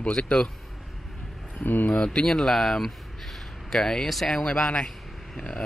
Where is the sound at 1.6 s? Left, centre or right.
Left.